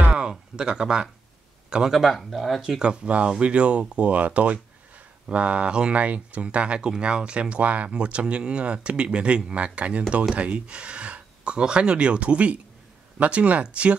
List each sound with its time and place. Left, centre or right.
0.6 s speech: right
2.0 s speech: centre
2.8 s speech: right
5.9 s speech: right